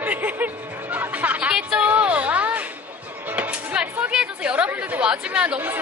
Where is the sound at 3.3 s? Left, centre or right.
Right.